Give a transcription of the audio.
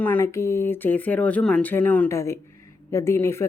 మనకి చేసే రోజు మంచిగానే ఉంటుంది. ఇక దీని ఎఫెక్ట్.